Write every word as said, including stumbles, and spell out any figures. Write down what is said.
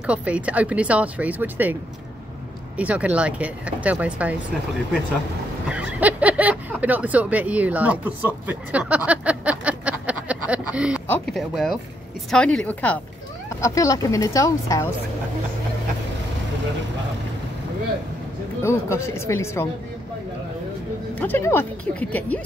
Coffee to open his arteries. What do you think? He's not going to like it. I can tell by his face. It's definitely bitter. But not the sort of bit you like. Not the sort of bitter. I'll give it a whirl. It's a tiny little cup. I feel like I'm in a doll's house. Oh gosh, it's really strong. I don't know, I think you could get used